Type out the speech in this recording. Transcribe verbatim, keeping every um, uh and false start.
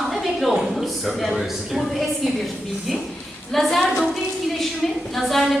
Emekli oldunuz. Tabii, bu eski. Bu eski bir bilgi. Lazer doku etkileşimi, lazerle.